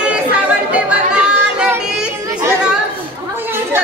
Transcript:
71 ladies.